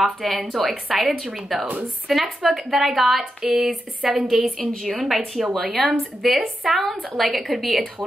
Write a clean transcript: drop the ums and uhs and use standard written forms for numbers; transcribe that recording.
Often, so excited to read those. The next book that I got is 7 Days in June by Tia Williams. This sounds like it could be a total